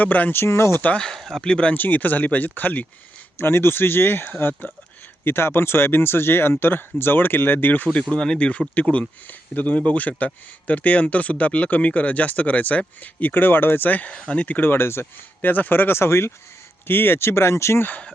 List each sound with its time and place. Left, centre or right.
0.0 s speech: left
0.3 s speech: left
0.9 s speech: centre
1.4 s speech: centre
1.8 s speech: left
3.3 s speech: left
8.1 s speech: centre
14.7 s speech: left
15.4 s speech: left